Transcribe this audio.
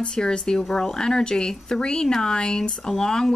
Here is the overall energy. 3 nines along